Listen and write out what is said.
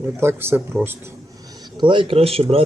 Отак все просто. Клей краще брати.